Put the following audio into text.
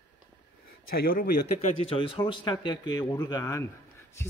자, 여러분 여태까지 저희 서울신학대학교의 오르간